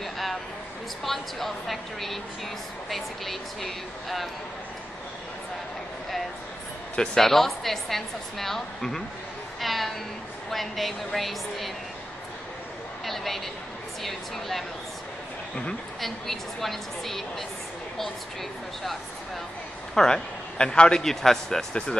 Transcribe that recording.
Respond to olfactory cues, basically to settle? They lost their sense of smell when they were raised in elevated CO2 levels. And we just wanted to see if this holds true for sharks as well. All right. And how did you test this? This is